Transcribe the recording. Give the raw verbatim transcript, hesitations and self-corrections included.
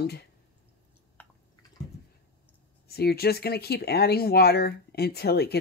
So you're just gonna keep adding water until it gets